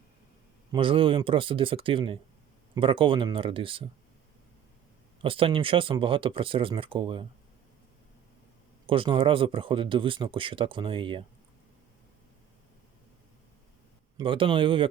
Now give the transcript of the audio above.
Можливо, він просто дефективний, бракованим народився. Останнім часом багато про це розмірковує. Кожного разу приходить до висновку, що так воно і є. Богдан уявив, як